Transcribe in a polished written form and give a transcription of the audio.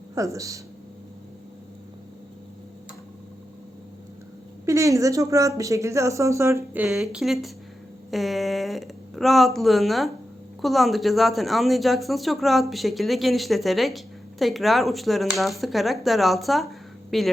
Hazır. Bileğinize çok rahat bir şekilde asansör kilit rahatlığını kullandıkça zaten anlayacaksınız. Çok rahat bir şekilde genişleterek tekrar uçlarından sıkarak daraltabilirsiniz.